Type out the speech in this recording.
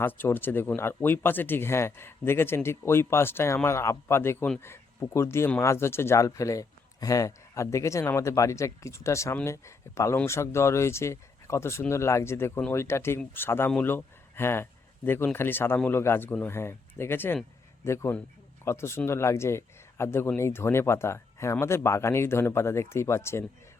হাঁস চড়ছে দেখুন। আর ওই পাশে ঠিক, হ্যাঁ দেখেছেন, ঠিক ওই পাশটায় আমার আব্বা দেখুন পুকুর দিয়ে মাছ ধরছে জাল ফেলে। হ্যাঁ, আর দেখেছেন আমাদের বাড়িটা কিছুটা সামনে পালং শাক দেওয়া রয়েছে, কত সুন্দর লাগছে দেখুন। ওইটা ঠিক সাদা মূলো, হ্যাঁ দেখুন খালি সাদা মূলো গাছগুলো, হ্যাঁ দেখেছেন, দেখুন কত সুন্দর লাগছে। আর দেখুন এই ধনে পাতা, হ্যাঁ আমাদের বাগানেরই ধনে পাতা দেখতেই পাচ্ছেন।